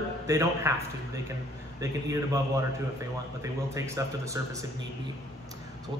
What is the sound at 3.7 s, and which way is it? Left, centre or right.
Speech, centre.